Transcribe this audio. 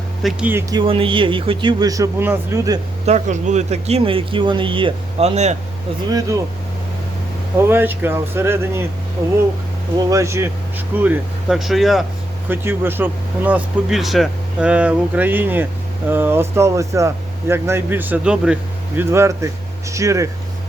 Такі, які вони є. І хотів би, щоб у нас люди також були такими, які вони є, а не з виду овечка, а всередині вовк в овечій шкурі. Так що я хотів би, щоб у нас побільше в Україні осталося якнайбільше добрих, відвертих, щирих.